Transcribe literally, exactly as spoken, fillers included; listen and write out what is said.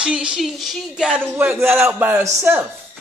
She, she, she gotta work that out by herself.